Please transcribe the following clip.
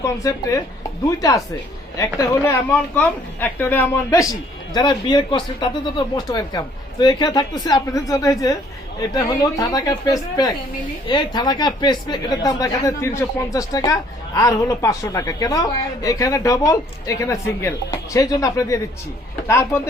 কনসেপ্টে দুইটা আছে, একটা হলো অ্যামাউন্ট কম, একটা হলো অ্যামাউন্ট বেশি। যারা বিয়ের কষ্ট তাদের তো মোস্ট welcome. তো এখানে থাকতেছে আপনাদের জন্য যে এটা হলো thanaka face pack. এই thanaka face pack, এটার দাম রাখা যায় 350 টাকা আর হলো 500 টাকা। কেন? এখানে ডবল, এখানে সিঙ্গেল, সেই জন্য আপনাদের দিয়ে দিচ্ছি। তারপর।